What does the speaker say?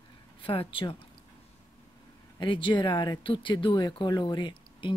Faccio rigirare tutti e due i colori in